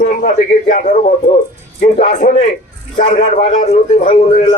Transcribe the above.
আমরা দেখেছি 18 বছর, কিন্তু আসলে চারঘাট বাগান নদী ভাঙনের।